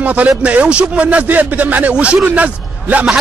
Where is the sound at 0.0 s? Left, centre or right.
Right.